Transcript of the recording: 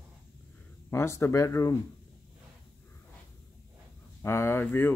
Master bedroom. View.